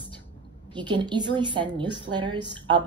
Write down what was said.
You can easily send newsletters,